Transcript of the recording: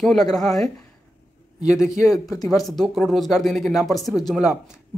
क्यों लग रहा है? ये देखिए, प्रतिवर्ष 2 करोड़ रोजगार देने के नाम पर सिर्फ जुमला।